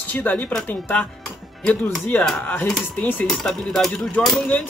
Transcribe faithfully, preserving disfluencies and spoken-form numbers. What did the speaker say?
Ali para tentar reduzir a, a resistência e estabilidade do Jormungand.